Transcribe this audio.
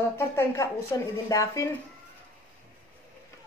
Tartanka uusan idin dhaafin.